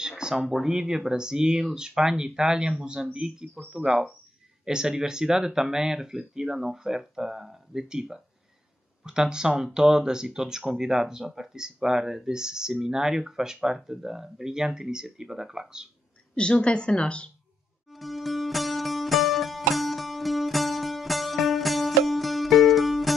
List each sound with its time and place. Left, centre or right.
0.2 s a sound: centre
0.6 s speech: centre
16.3 s speech: centre
17.8 s music: centre